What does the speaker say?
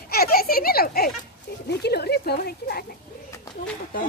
Dek sini lho. Iki lho, ini bawah iki lho enek.